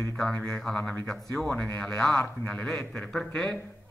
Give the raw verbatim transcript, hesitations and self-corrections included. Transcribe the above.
Dedica alla navigazione, né alle arti, né alle lettere, perché?